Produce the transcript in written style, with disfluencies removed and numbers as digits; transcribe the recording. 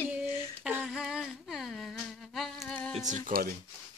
It's recording.